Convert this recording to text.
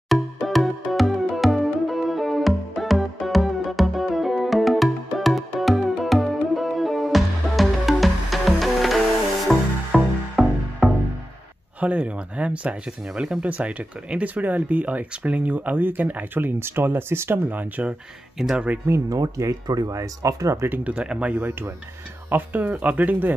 Hello everyone, I am Sai Chaitanya. Welcome to Sai Tech. In this video, I'll be explaining you how you can actually install the system launcher in the Redmi Note 8 Pro device after updating to the MIUI 12. After updating the